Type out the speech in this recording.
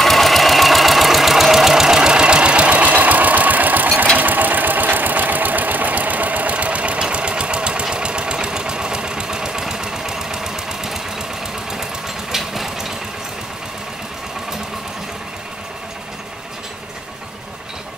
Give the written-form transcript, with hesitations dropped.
(no speech)